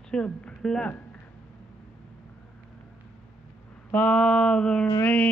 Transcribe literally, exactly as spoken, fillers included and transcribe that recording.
To pluck for the rain.